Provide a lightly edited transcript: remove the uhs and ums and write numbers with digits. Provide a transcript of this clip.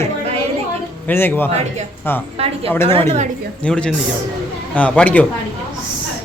എഴുന്നേക്ക് വാ. ആ, അവിടെ നിന്ന് പാടിക്കോ. നീ ഇവിടെ ചെന്ന് നിൽക്കാം. ആ, പാടിക്കോ.